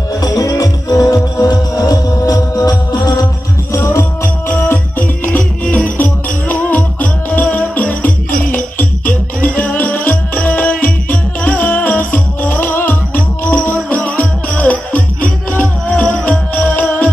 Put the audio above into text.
(no speech)